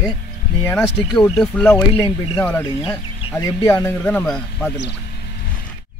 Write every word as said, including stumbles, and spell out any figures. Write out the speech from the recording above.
நீங்கள் ஏன்னா ஸ்டிக்கை விட்டு ஃபுல்லாக ஒயிட் லைன் போயிட்டு தான் விளாடுவீங்க. அது எப்படி ஆடணுங்கிறத நம்ம பார்த்துடலாம்.